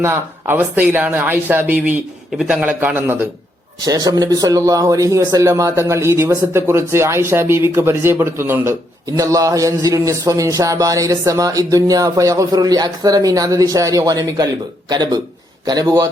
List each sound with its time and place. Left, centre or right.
0.0 s speech: right
2.4 s a man's voice: centre
2.6 s speech: right
3.8 s speech: right
9.1 s a man's voice: right
14.8 s speech: right
15.6 s a man's voice: right